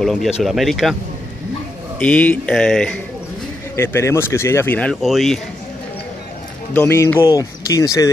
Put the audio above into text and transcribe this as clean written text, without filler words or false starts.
Colombia, Sudamérica. Y esperemos que sí haya final hoy, domingo 15.